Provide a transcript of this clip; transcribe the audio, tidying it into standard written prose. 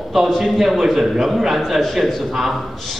到今天为止仍然在限制他。